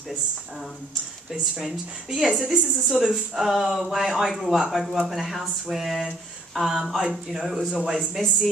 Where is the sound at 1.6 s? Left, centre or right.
Centre.